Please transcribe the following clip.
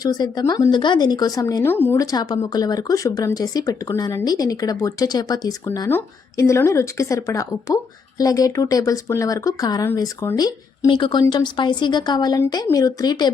చూసేద్దామా? ముందుగా దీనికోసం నేను 3 చేప ముక్కల వరకు శుభ్రం చేసి పెట్టుకున్నానండి. నేను ఇక్కడ బొచ్చ చేప తీసుకున్నాను. ఇందులోని రుచికి సరిపడా ఉప్పు, అలాగే 2 టేబుల్ స్పూన్ల వరకు కారం వేసుకోండి. మీకు కొంచెం స్పైసీగా కావాలంటే మీరు 3 టేబుల్